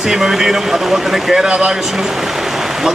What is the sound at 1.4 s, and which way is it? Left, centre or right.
Speech, right.